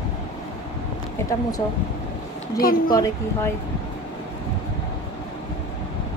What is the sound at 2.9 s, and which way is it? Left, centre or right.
Speech, centre.